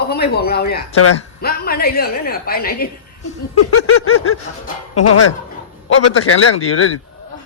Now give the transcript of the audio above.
เขาไม่ห่วงเราเนี่ย ใช่ไหม มาได้เรื่องแล้วเนี่ยไปไหนดิ โอ้ยโอ้ยเป็นตะแข็งแรงดีเลยดิ